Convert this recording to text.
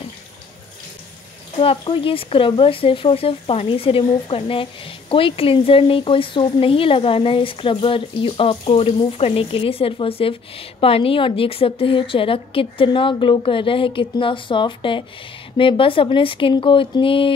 तो आपको ये स्क्रबर सिर्फ और सिर्फ पानी से रिमूव करना है, कोई क्लिनज़र नहीं, कोई सोप नहीं लगाना है स्क्रबर आपको रिमूव करने के लिए, सिर्फ और सिर्फ पानी। और देख सकते हो चेहरा कितना ग्लो कर रहा है, कितना सॉफ्ट है। मैं बस अपने स्किन को इतनी